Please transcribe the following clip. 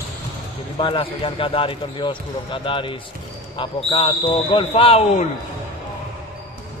Και την μπάλα στο Γιάννη Καντάρη, τον Διόσκουρο. Καντάρης από κάτω, γκολ φάουλ.